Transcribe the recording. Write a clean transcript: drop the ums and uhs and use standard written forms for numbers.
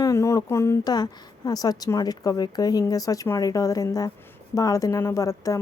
ನೋಡ್ಕೊತ ಸ್ವಚ್ಛ ಮಾಡಿ ಇಟ್ಕೋಬೇಕು. ಹಿಂಗೆ ಸ್ವಚ್ಛ ಮಾಡಿಡೋದ್ರಿಂದ ಭಾಳ ದಿನವೂ ಬರುತ್ತೆ.